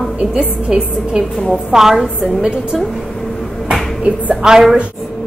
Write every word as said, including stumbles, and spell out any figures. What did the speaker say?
In this case, it came from O'Farrell's in Midleton. It's Irish.